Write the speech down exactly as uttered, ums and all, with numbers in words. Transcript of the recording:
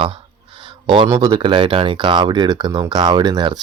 ഓർമ്മ പുതുക്കലായിട്ടാണ് ഈ കാവടി എടുക്കുന്നതും കാവടി നേർച്ച.